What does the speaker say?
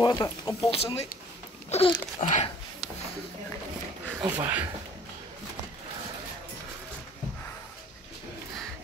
Полцены. Опа.